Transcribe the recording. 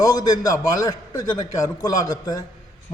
ಯೋಗದಿಂದ ಭಾಳಷ್ಟು ಜನಕ್ಕೆ ಅನುಕೂಲ ಆಗುತ್ತೆ.